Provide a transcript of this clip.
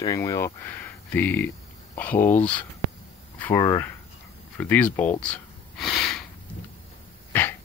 Steering wheel, the holes for these bolts.